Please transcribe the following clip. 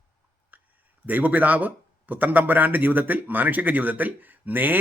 ദൈവപിതാവ് പുത്രൻ തമ്പുരാന്റെ ജീവിതത്തിൽ, മാനുഷിക ജീവിതത്തിൽ.